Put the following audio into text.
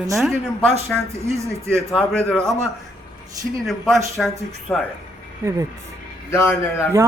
Çini'nin başkenti İznik diye tabir edilir ama Çini'nin başkenti Kütahya. Evet. Laleler.